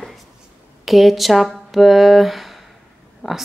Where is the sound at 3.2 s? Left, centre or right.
Centre.